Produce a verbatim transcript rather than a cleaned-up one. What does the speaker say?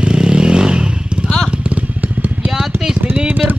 Ah! Yatis, deliver.